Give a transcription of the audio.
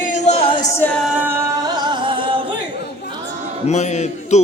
Ви. Ми тут.